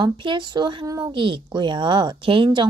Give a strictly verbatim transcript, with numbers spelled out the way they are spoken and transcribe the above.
필수 항목이 있고요. 개인정보